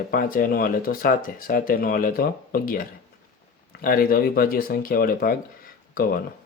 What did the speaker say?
પાંચે ન હાલે તો સાતે, સાતે ન હાલે તો 11. આ રીતે અવિભાજ્ય સંખ્યા વડે ભાગ કરવાનો.